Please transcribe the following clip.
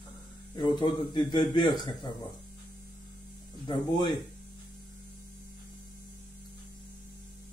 И вот он не добег этого домой.